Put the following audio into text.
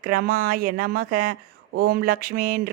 கிரமாய நமக. ஓம் லக்ஷ்மி.